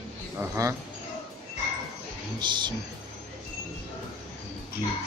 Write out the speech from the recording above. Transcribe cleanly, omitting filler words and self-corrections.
Ага. 8, 9.